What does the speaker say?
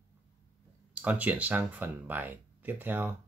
Con chuyển sang phần bài tiếp theo.